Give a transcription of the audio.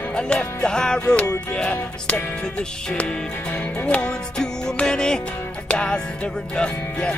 I left the high road, yeah, stepped to the shade. One's too many, a thousand's never enough, yeah.